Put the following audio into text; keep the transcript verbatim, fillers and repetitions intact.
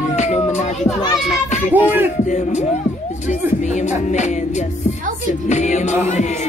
No menage a trois, not freaky with them. It's just me and my man, yes, simply me and my man.